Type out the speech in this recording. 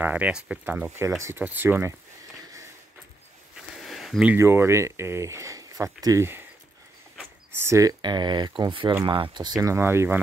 Aspettando che la situazione migliori e infatti se è confermato, se non arrivano.